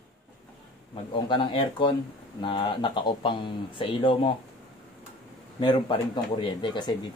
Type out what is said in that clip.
Mag-on ka ng aircon na naka-off ang sa ilaw mo, meron pa rin tong kuryente kasi dito.